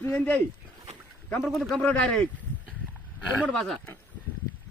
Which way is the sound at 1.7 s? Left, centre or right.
Centre.